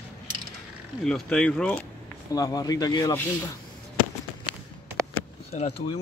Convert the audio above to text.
Y los tape roll, las barritas aquí de la punta, se las tuvimos.